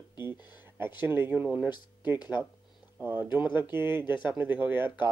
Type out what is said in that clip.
कि एक्शन लेगी उन ओनर्स के खिलाफ जो मतलब कि जैसे आपने देखा होगा यार।